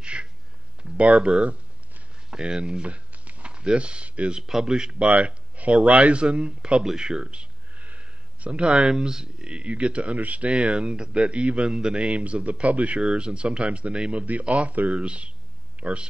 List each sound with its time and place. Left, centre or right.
0.0 s a sound: right
0.9 s speech: right
2.3 s a sound: right
4.3 s speech: centre
4.9 s speech: right
7.8 s speech: right
13.0 s speech: right